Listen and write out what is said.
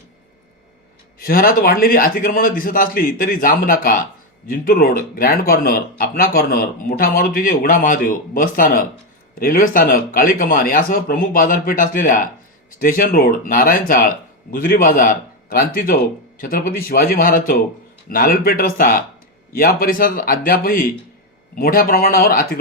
शहरात वाढलेली अतिक्रमणं दिसत असली तरी जांब नाका, जिंतूर road, grand corner, अपना कॉर्नर, मोठा मारुतीचे उघडा महादेव, बस स्थानक, रेल्वे स्थानक, काळी कमान यासह प्रमुख बाजारपेठ असलेल्या स्टेशन रोड, नारायण चाळ, गुजरी बाजार, क्रांती चौक, छत्रपती शिवाजी महाराज चौक, नाललपेठ रस्ता या परिसरात अद्यापही मोठ्या प्रमाणावर अतिक्रमण.